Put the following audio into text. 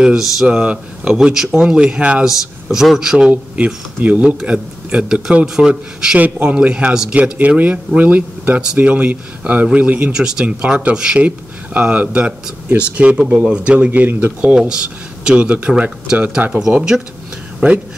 Is which only has virtual, if you look at the code for it, shape only has getArea, really. That's the only really interesting part of shape that is capable of delegating the calls to the correct type of object, right?